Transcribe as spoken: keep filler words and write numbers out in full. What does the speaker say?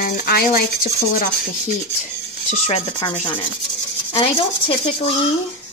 And I like to pull it off the heat to shred the Parmesan in. And I don't typically